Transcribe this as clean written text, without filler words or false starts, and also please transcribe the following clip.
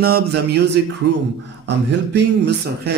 Up the music room. I'm helping Mr.